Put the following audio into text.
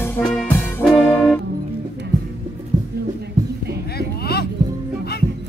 213 ลงวันที่ 8 กันยายน